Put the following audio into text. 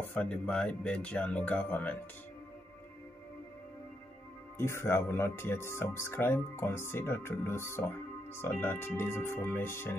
Offered by Belgian government. If you have not yet subscribed, consider to do so, so that this information.